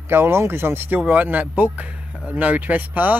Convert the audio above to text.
Go along, because I'm still writing that book, No Trespass.